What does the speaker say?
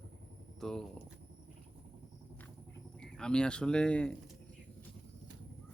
তো আমি আসলে।